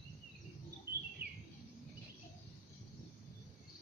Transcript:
(no speech)